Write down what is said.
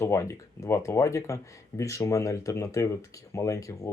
Товадік. Два Товадіка. Більше у мене альтернативи таких маленьких.